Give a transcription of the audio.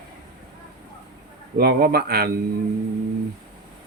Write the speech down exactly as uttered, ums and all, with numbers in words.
เราก็มาอ่าน